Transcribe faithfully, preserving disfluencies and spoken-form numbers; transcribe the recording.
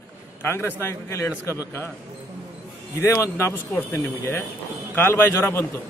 ಕಾಂಗ್ರೆಸ್ ನಾಯಕರ ಕೈಲಿ ಹೇಳಿಸ್ಕೋಬೇಕಾ? ಇದೇ ಒಂದು ಜ್ಞಾಪಿಸ್ಕೊಡ್ತೀನಿ ನಿಮಗೆ. ಕಾಲ್ಬಾಯಿ ಜ್ವರ ಬಂತು.